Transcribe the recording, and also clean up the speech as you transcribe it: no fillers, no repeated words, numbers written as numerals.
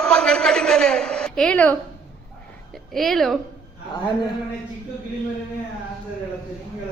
ನಡ್ಕೊಂಡಿದ್ದೇನೆ. ಹೇಳು ಹೇಳು. ಆನೆ. ಚಿಕ್ಕ ಗಿಳಿ ಮರಿನೇ ಆನ್ಸರ್ ಹೇಳುತ್ತೆ. ನಿಮ್ಗೆ.